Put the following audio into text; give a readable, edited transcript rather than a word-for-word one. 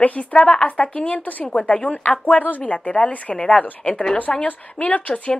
Registraba hasta 551 acuerdos bilaterales generados entre los años 1800.